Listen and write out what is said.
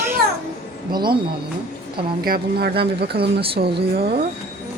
Balon mu alalım? Tamam, gel bunlardan bir bakalım nasıl oluyor.